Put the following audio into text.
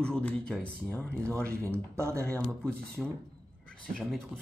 Toujours délicat ici, hein. Les orages ils viennent par derrière ma position. Je sais jamais trop.